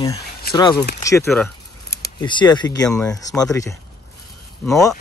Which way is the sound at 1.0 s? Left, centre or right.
Centre.